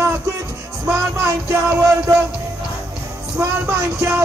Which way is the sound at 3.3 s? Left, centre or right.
Right.